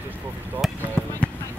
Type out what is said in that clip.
Das hoffe ich doch, weil.